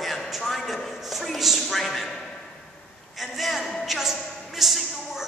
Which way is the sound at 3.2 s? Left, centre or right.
Centre.